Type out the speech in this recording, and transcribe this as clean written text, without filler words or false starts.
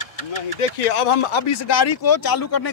नहीं, देखिए अब हम इस गाड़ी को चालू करने।